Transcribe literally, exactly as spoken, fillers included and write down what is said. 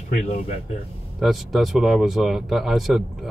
Pretty low back there. That's that's what I was. Uh, I said.